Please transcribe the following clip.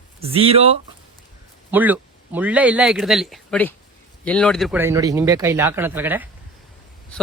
Zero ಮುಳ್ಳು, ಮುಳ್ಳೇ ಇಲ್ಲ ಈ ಗಿಡದಲ್ಲಿ. ನೋಡಿ, ಎಲ್ಲಿ ನೋಡಿದ್ರು ಕೂಡ. ನೋಡಿ, ನಿಂಬೆಕಾಯಿ ಇಲ್ಲಿ ಹಾಕೋಣ ಕೆಳಗಡೆ.